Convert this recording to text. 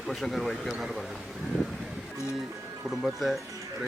ശങ്കർ വഹിക്കുക എന്നാണ് പറഞ്ഞത്. ഈ കുടുംബത്തെ.